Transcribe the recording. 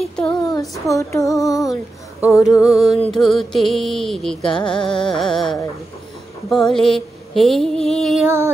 স্ফোটন অরুন্ধতির গায়, বলে হে।